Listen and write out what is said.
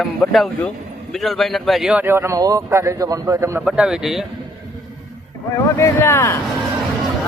બતાવજો બિરલભાઈ ને ભાઈ જેવા જેવા તમે ઓળખતા રહેજો, પણ તોય તમને બતાવી દઈએ.